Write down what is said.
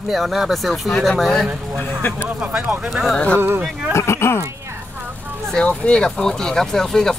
เนี่ยเอาหน้าไปเซลฟี่ได้ไหม ไฟออกได้ไหม นะครับ เซลฟี่กับฟูจิครับเซลฟี่กับ